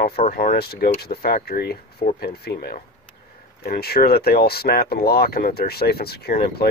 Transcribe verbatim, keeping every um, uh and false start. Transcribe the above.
Off her harness to go to the factory four pin female. And ensure that they all snap and lock and that they're safe and secure and in place.